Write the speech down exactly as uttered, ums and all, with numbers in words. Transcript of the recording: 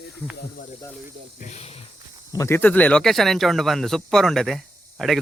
ಮತ್ತೆ ಇತ್ತದ್ಲೆ ಲೊಕೇಶನ್ ಎಂಚ ಉಂಡು ಬಂದು ಸೂಪರ್ ಉಂಡತೆ. ಅಡೆಗೆ.